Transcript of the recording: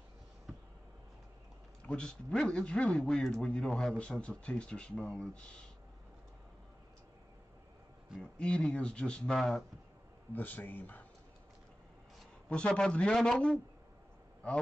Which is really, it's really weird when you don't have a sense of taste or smell. It's, you know, eating is just not the same. What's up, Adriano?